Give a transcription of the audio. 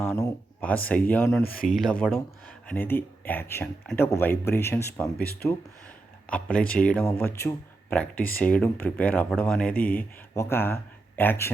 Pass అయ్యాను అని feel అవ్వడం అనేది యాక్షన్. అంటే ఒక వైబ్రేషన్స్ పంపిస్తూ అప్లై చేయడం అవ్వచ్చు, ప్రాక్టీస్ చేయడం, ప్రిపేర్ అవ్వడం అనేది ఒక యాక్షన్.